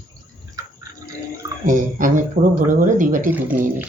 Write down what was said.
এই আমি পুরো ভরে ভরে 2 বাটি দুধ নিয়ে নিই।